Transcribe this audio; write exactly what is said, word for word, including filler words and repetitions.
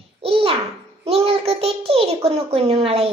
ഇല്ല, നിങ്ങൾക്ക് തെറ്റിയിരിക്കുന്നു കുഞ്ഞുങ്ങളെ.